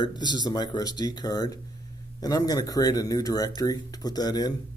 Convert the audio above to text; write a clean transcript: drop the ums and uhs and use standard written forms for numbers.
This is the microSD card, and I'm going to create a new directory to put that in.